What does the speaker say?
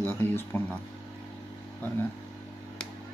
Use பண்ணலாம். பாருங்கள்.